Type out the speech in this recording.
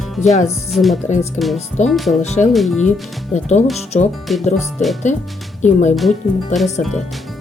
Я з материнським листом залишила її для того, щоб підростити і в майбутньому пересадити.